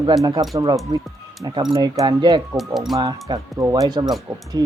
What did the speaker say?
กันนะครับสำหรับวิธีนะครับในการแยกกบออกมากักตัวไว้สำหรับกบที่